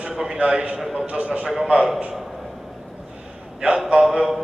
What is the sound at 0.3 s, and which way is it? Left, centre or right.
Speech, right.